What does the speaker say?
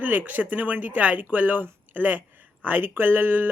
ലക്ഷ്യത്തിന് വേണ്ടിയിട്ടായിരിക്കുമല്ലോ, അല്ലേ? ആയിരിക്കുമല്ലോ.